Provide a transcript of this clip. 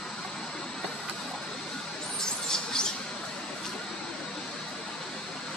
(no speech)